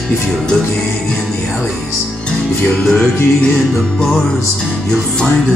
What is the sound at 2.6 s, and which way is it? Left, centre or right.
Music, centre.